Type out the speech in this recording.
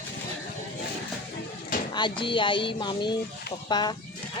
आजी, आई, मामी, पप्पा.